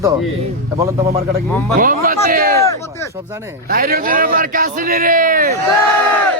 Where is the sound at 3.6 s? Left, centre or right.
Right.